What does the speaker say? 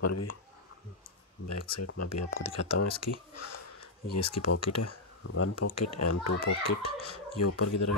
पर भी back side में भी आपको दिखाता हूँ इसकी। ये इसकी पॉकेट है, 1 pocket and 2 pocket. ये ऊपर की तरफ।